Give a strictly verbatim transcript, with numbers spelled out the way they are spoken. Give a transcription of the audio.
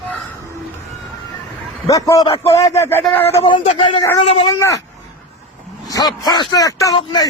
Back করো, back করো। এই গাড়িটাকে আগাতে বলেন তো, গাড়িটাকে আগাতে বলেন না। সব ফরেস্টের একটা লোক নেই।